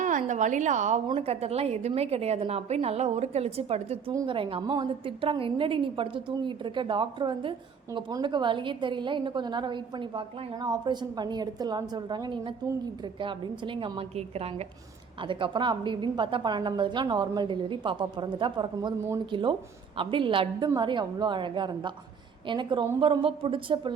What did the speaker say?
அந்த வழியில் ஆவுன்னு கத்துறதுலாம் எதுவுமே கிடையாது. நான் போய் நல்லா ஒரு கழிச்சு படுத்து தூங்குறேன். எங்கள் அம்மா வந்து திட்டுறாங்க, என்னடி நீ படுத்து தூங்கிட்டு இருக்க, டாக்டர் வந்து உங்கள் பொண்ணுக்கு வலியே தெரியல, இன்னும் கொஞ்சம் நேரம் வெயிட் பண்ணி பார்க்கலாம், இல்லைன்னா ஆப்ரேஷன் பண்ணி எடுத்துடலான்னு சொல்கிறாங்க, நீ என்ன தூங்கிட்டு இருக்க அப்படின்னு சொல்லி எங்கள் அம்மா கேட்குறாங்க. அதுக்கப்புறம் அப்படி இப்படின்னு பார்த்தா 12:50க்குலாம் நார்மல் டெலிவரி. பாப்பா பிறந்துட்டா. பிறக்கும்போது 3 கிலோ, அப்படி லட்டு மாதிரி அவ்வளோ அழகாக இருந்தா. எனக்கு ரொம்ப ரொம்ப பிடிச்ச பிள்ளை.